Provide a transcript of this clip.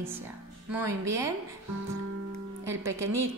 Muy bien. El pequeñito.